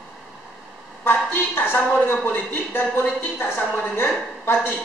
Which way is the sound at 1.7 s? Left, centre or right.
Left.